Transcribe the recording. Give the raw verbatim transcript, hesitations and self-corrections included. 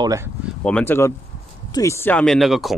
后呢，我们这个最下面那个孔。